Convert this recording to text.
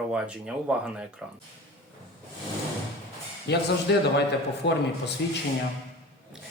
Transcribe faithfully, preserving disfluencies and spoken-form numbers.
Провадження. Увага на екран. Як завжди, давайте по формі посвідчення.